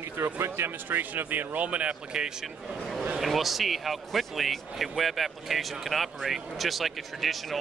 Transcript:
Through a quick demonstration of the enrollment application, and we'll see how quickly a web application can operate, just like a traditional